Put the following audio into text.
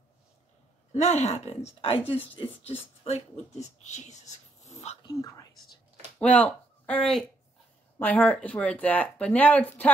And that happens. It's just like, with this Jesus fucking Christ. Well, all right. My heart is where it's at. But now it's time.